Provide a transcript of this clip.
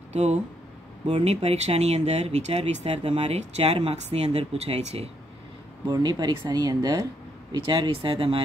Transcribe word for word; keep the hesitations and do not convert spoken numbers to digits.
તો બોર્ડની પરીક્ષાની અંદર વિચાર વિસ્તાર તમારે ચાર માર્ક્સની અંદર પૂછાય છે. બોર્ડની પરીક્ષાની અંદર વિચાર વિસ્તાર તમારે.